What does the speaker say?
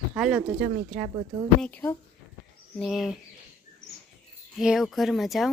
હાલો તો જો મેં ધ્રાબો ધોઈ નાખ્યો ને હેવ ઘરમાં જાઉં.